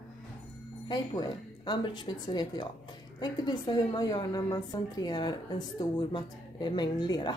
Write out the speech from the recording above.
Hej på er, Ann-Britt Schmitzer heter jag. Jag tänkte visa hur man gör när man centrerar en stor mängd lera.